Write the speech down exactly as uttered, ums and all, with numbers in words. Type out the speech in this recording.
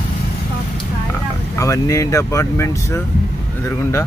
అవన్నీ ఏంటి అపార్ట్మెంట్స్ ఎదురుగుండా.